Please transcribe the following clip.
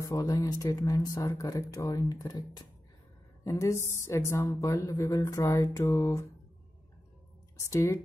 Following statements are correct or incorrect. In this example, we will try to state